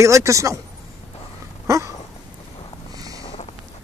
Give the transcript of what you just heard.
You like the snow? Huh?